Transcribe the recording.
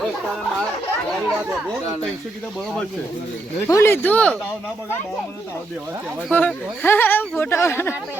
મારી વાત સાંભળો, 300 કીધા બરોબર છે. હું લીધું? તાવ ના બગાડ, બાવા મને તાવ દેવા કહેવાય. ફોટો.